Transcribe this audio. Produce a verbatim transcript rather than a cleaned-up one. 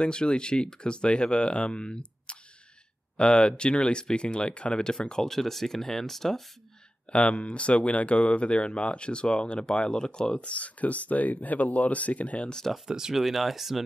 Things really cheap because they have a um uh generally speaking, like kind of a different culture to secondhand stuff. Um, so when I go over there in March as well, I'm going to buy a lot of clothes because they have a lot of secondhand stuff that's really nice and.